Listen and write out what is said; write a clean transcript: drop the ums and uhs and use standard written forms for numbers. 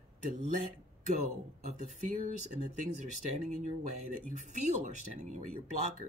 To let go of the fears and the things that are standing in your way, that you feel are standing in your way, your blockers.